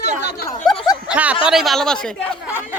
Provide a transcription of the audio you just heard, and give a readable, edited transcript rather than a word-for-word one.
খা, তোরই ভালোবাসে।